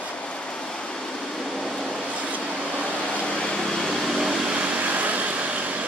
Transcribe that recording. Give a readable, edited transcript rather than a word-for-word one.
(no speech)